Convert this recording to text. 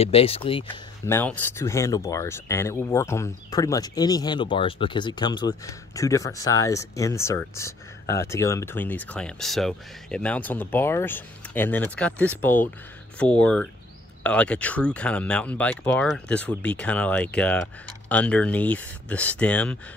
It basically mounts to handlebars, and it will work on pretty much any handlebars because it comes with two different size inserts to go in between these clamps. So it mounts on the bars, and then it's got this bolt for like a true kind of mountain bike bar. This would be kind of like underneath the stem.